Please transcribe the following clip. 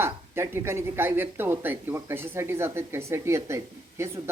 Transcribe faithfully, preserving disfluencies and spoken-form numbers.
त्या ठिकाणी जे काय व्यक्त होत आहेत किंवा कशासाठी जात आहेत, कशासाठी येत आहेत, हे सुद्धा.